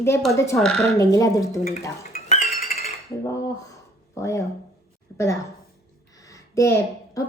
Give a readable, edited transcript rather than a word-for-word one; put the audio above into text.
ഇതേപോലത്തെ ചോപ്പർ ഉണ്ടെങ്കിൽ അത് എടുത്തോളൂ കേട്ടോ. അയ്യോ പോയോ? അപ്പോൾ ഇതാ ഇതേ.